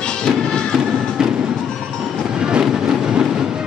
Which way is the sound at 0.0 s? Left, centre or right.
Centre.